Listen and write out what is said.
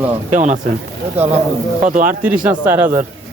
কেমন আছেন? কত 38 না 4000?